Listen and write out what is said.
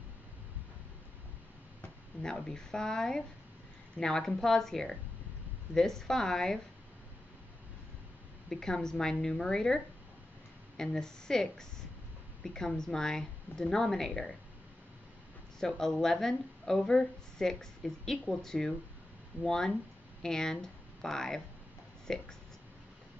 And that would be 5. Now I can pause here. This 5 becomes my numerator, and the 6 becomes my denominator. So 11 over 6 is equal to 1 and 5 sixths.